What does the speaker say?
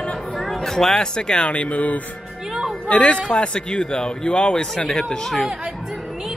Classic Auni move. You know what? It is classic you, though. You always tend to hit the shoe. I didn't need